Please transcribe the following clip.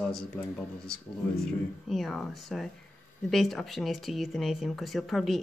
Sides is blowing bubbles all the way through. Yeah, so the best option is to euthanize him because he'll probably